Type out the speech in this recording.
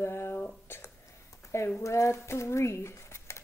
Out a red 3.